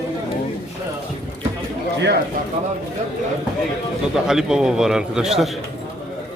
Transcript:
Burada da Ali Baba var arkadaşlar.